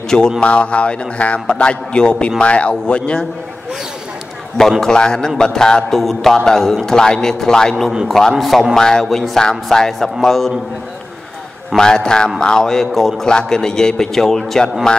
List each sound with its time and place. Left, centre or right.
0.4 s speech: centre
4.6 s a man's voice: centre
11.7 s a man's voice: centre